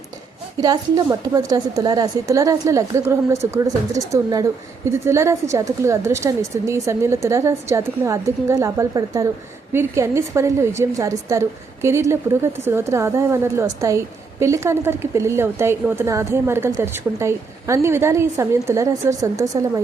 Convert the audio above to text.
ఈ రాశుల్లో మొట్టమొదటి రాశి తులారాశి. తులారాశిలో లగ్న గృహంలో శుక్రుడు సంచరిస్తూ ఉన్నాడు. ఇది తులారాశి జాతకులకు అదృష్టాన్ని ఇస్తుంది. ఈ సమయంలో తులారాశి జాతకులు ఆర్థికంగా లాభాలు పడతారు. వీరికి అన్ని పనుల్లో విజయం సాధిస్తారు. కెరీర్లో పురోగతి, నూతన ఆదాయ వనరులు వస్తాయి. పెళ్లి కాని వారికి పెళ్లిళ్ళు అవుతాయి. నూతన ఆదాయ మార్గాలు తెరుచుకుంటాయి. అన్ని విధాలు ఈ సమయం తులారాశి వారి సంతోషాలమయం.